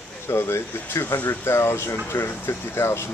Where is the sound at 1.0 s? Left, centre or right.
Left.